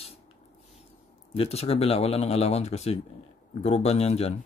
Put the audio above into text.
Dito sa kabila, wala nang allowance kasi gruban yan dyan.